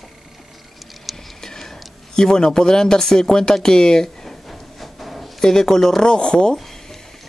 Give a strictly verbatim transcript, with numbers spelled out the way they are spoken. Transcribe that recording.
Y bueno, podrán darse cuenta que es de color rojo.